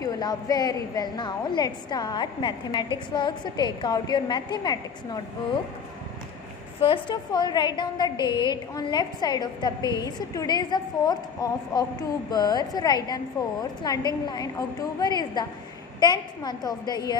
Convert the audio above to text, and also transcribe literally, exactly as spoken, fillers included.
You are very well. Now let's start mathematics work. So take out your mathematics notebook. First of all, write down the date on left side of the page. So today is the fourth of October. So write down fourth, slanting line. October is the tenth month of the year.